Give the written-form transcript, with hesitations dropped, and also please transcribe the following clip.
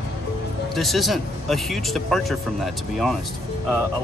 This isn't a huge departure from that, to be honest. A